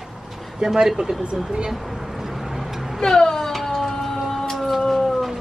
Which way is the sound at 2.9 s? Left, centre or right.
Centre.